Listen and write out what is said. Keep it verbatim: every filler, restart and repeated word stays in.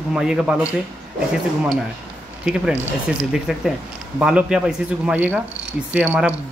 घुमाइएगा बालों पे, ऐसे ऐसे घुमाना है, ठीक है फ्रेंड। ऐसे ऐसे देख सकते हैं बालों पे आप ऐसे ऐसे घुमाइएगा, इससे हमारा।